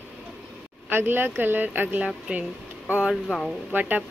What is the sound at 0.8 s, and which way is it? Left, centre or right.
Speech, right.